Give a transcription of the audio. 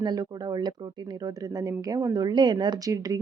ಕೂಡ ಒಳ್ಳೆ ಪ್ರೋಟೀನ್ ಇರೋದ್ರಿಂದ ನಿಮಗೆ ಒಂದು ಒಳ್ಳೆ ಎನರ್ಜಿ ಡ್ರಿಂಕ್.